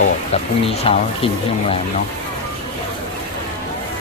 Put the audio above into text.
แต่พรุ่งนี้เช้ากินที่โรงแรมเนาะ